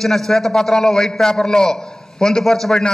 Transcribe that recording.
శ్వేతపత్రంలో, white పేపర్లో పొందుపరచబడిన.